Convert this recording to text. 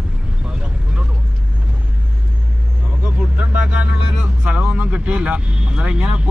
അപ്പോൾ നമുക്ക് മുന്നോട്ട് പോകാം. നമുക്ക് ഫുഡ് ഉണ്ടാക്കാനുള്ളൊരു സ്ഥലമൊന്നും കിട്ടിയില്ല. അന്നേരം ഇങ്ങനെ.